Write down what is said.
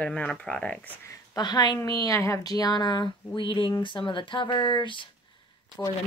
Amount of products. Behind me, I have Gianna weeding some of the covers for the